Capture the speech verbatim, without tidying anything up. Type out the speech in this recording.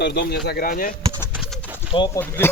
Do mnie zagranie. Po podgryzie.